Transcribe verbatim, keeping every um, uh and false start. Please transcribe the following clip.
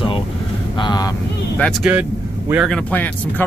So um, that's good. We are gonna plant some cover.